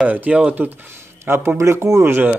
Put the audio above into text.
Я вот тут опубликую уже.